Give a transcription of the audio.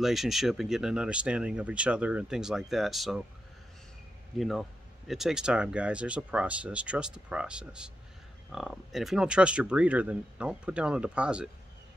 Relationship and getting an understanding of each other and things like that. So, you know, it takes time, guys. There's a process. Trust the process. And if you don't trust your breeder, then don't put down a deposit.